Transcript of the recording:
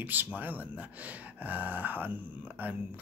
Keep smiling. I'm